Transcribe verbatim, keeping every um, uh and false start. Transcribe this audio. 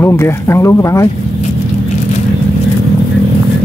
Luôn kìa, ăn luôn các bạn ơi.